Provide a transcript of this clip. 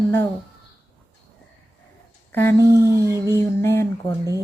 ఉండవు. కానీ ఇవి ఉన్నాయనుకోండి.